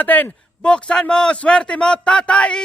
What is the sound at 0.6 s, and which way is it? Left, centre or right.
Speech, centre.